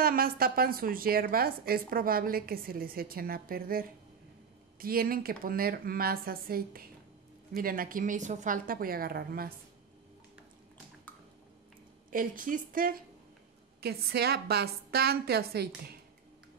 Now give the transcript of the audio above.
Nada más tapan sus hierbas, es probable que se les echen a perder. Tienen que poner más aceite. Miren, aquí me hizo falta, voy a agarrar más. El chiste que sea bastante aceite.